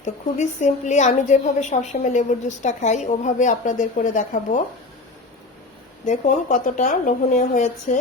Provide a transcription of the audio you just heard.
তো খুবই সিম্পলি আমি যেভাবে সবসময় লেবুর জুসটা খাই ওভাবে আপনাদের করে দেখাবো। দেখুন কতটা লোভনীয় হয়েছে।